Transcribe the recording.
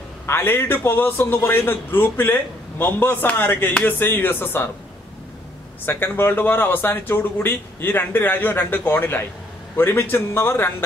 Allied powers എന്ന് പറയുന്ന ഗ്രൂപ്പിലെ മെമ്പേഴ്സാണ് ആരൊക്കെ? USA, USSR. Second World War അവസാനിച്ചോടുകൂടി ഈ രണ്ട് രാജ്യവും രണ്ട് കോണിലായി. ഒരുമിച്ച് നിന്നവർ.